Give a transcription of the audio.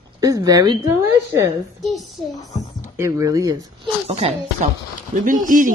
It's very delicious. It really is. Okay, so we've been eating.